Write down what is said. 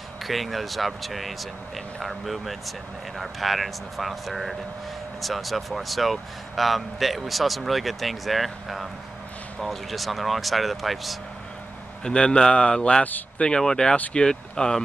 Creating those opportunities and our movements and our patterns in the final third and so on and so forth. So we saw some really good things there. Balls are just on the wrong side of the pipes. And then last thing I wanted to ask you,